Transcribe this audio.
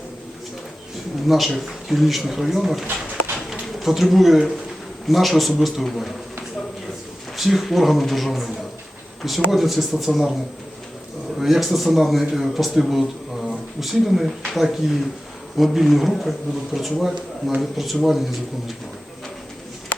В наших північних районах потребує нашої особистої уваги всіх органів державної влади. І сьогодні ці стаціонарні, як стаціонарні пости будуть усилені, так і мобільні групи будуть працювати на відпрацювання незаконної зброї.